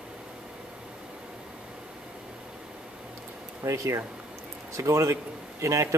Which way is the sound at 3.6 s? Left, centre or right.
Right.